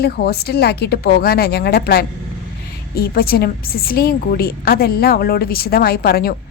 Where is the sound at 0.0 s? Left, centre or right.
Left.